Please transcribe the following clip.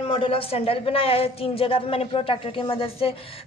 Model of sandal बनाया है। तीन जगह पे मैंने प्रोट्रैक्टर की मदद से।